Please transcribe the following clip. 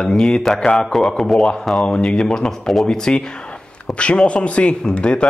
Nie je taká, ako bola niekde možno v polovici. Všimol som si detail.